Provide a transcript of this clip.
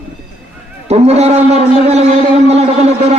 తొమ్మిదో రౌండ్ 2700 అడుగుల దూరం.